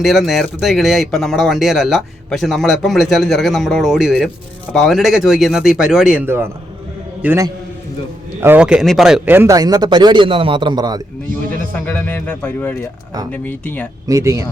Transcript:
വണ്ടിയിലെ നേരത്തെ കിളിയാ, ഇപ്പം നമ്മുടെ വണ്ടിയിലല്ല. പക്ഷെ നമ്മളെപ്പം വിളിച്ചാലും ചെറുക്കൻ നമ്മുടെ കൂടെ ഓടി വരും. അപ്പോൾ അവന്റെ അടുക്കെ ചോദിക്കുക ഇന്നത്തെ ഈ പരിപാടി എന്തുവാണ്. ജിബിനെ, ഓക്കെ, നീ പറയൂ, എന്താ ഇന്നത്തെ പരിപാടി എന്താണെന്ന് മാത്രം പറഞ്ഞാൽ മതി. ഇന്ന് യുവജന സംഘടനയുടെ പരിപാടിയാ, അതിന്റെ മീറ്റിംഗാ. മീറ്റിംഗ്.